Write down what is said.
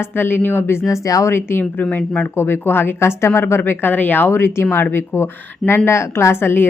ಕ್ಲಾಸ್ನಲ್ಲಿ ನೀವು ಬಿಸ್ನೆಸ್ ಯಾವ ರೀತಿ ಇಂಪ್ರೂವ್ಮೆಂಟ್ ಮಾಡ್ಕೋಬೇಕು, ಹಾಗೆ ಕಸ್ಟಮರ್ ಬರಬೇಕಾದ್ರೆ ಯಾವ ರೀತಿ ಮಾಡಬೇಕು, ನನ್ನ ಕ್ಲಾಸಲ್ಲಿ.